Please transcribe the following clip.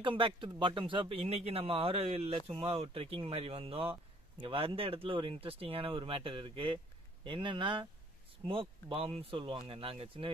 Welcome back to Bottoms Up. இன்னைக்கு நம்ம ஆரோவில்ல சும்மா ஒரு ட்ரெக்கிங் மாதிரி வந்தோம். இங்கே வந்த இடத்துல ஒரு இன்ட்ரெஸ்டிங்கான ஒரு மேட்டர் இருக்கு. என்னன்னா ஸ்மோக் பாம்னு சொல்லுவாங்க. நாங்கள் சின்ன